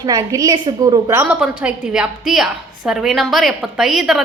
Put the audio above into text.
ಗಿಲ್ಲೆಸುಗೂರು ಗ್ರಾಮ ಪಂಚಾಯಿತಿ ವ್ಯಾಪ್ತಿಯ survey number 75ರ.